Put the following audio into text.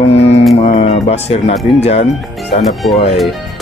Yung mga basher natin dyan, sana po ay